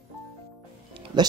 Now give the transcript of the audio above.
Let's